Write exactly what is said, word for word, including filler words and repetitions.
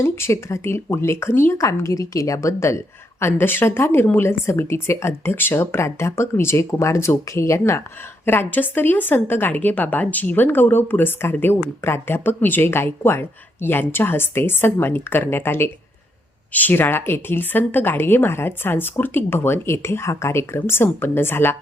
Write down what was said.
क्षेत्रातील उल्लेखनीय कामगिरी केल्याबद्दल अंधश्रद्धा निर्मूलन समितीचे अध्यक्ष प्राध्यापक विजयकुमार जोखे यांना राज्यस्तरीय संत गाडगेबाबा जीवनगौरव पुरस्कार देऊन प्राध्यापक विजय गायकवाड यांच्या हस्ते सन्मानित करण्यात आले. शिराळा येथील संत गाडगे महाराज सांस्कृतिक भवन येथे हा कार्यक्रम संपन्न झाला.